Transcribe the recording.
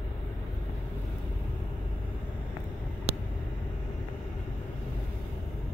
(no speech)